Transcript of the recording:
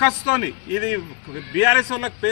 ఖర్చుతోని ఇది బీఆర్ఎస్ వాళ్ళకి.